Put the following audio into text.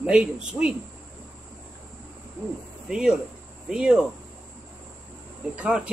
Made in Sweden. Ooh, feel it. Feel the content.